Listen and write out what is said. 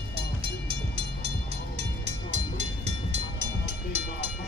(no speech)